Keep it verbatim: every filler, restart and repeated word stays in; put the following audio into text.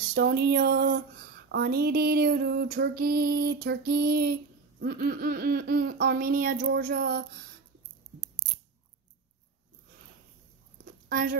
Estonia, Turkey, Turkey, mm, mm, mm, mm, mm, Armenia, Georgia, Azerbaijan.